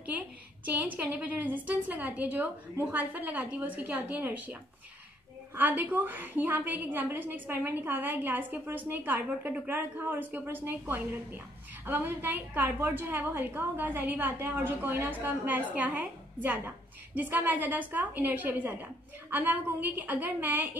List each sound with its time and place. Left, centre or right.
0.7 s a woman's voice: centre
5.6 s a woman's voice: right